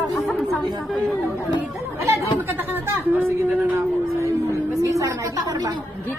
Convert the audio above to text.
Ala, dili magkanta ka na ta. Sige, dala na ako. Maski sa kanta ko ninyo.